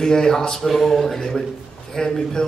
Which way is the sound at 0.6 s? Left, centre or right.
Centre.